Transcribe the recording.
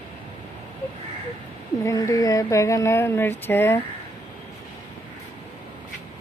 भिंडी है, बैगन है, मिर्च है।